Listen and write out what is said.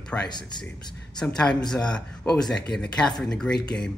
Price, it seems. Sometimes, what was that game? The Catherine the Great game.